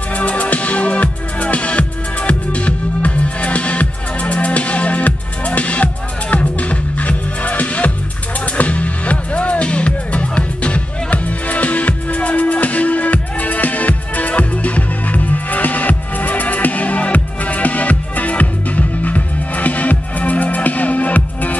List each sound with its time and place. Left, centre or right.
0.1 s music: left